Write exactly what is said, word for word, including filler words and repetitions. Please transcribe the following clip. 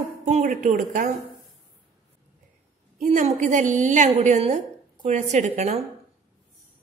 ഉപ്പും കൂടി ഇട്ട് കൊടുക്കാം. ഇനി നമുക്കിതെല്ലാം കൂടി ഒന്ന് കുഴച്ചെടുക്കണം.